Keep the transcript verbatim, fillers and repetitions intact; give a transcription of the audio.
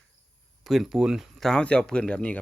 พื้นปูนถ้าเราสิเอาพื้นแบบนี้ก็